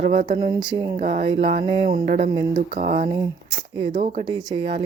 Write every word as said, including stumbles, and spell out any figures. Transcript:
తర్వాత నుంచి ఇంకా ఇలానే ఉండడం ఎందుకా అని ఏదో ఒకటి చేయాలి.